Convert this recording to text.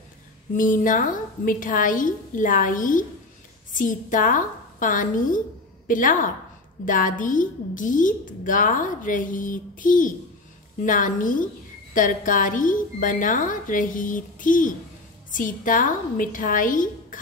मीना मिठाई लाई, सीता पानी पिला, दादी गीत गा रही थी, नानी तरकारी बना रही थी, सीता मिठाई।